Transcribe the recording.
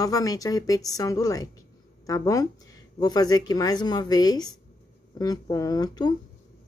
Novamente a repetição do leque, tá bom? Vou fazer aqui mais uma vez um ponto.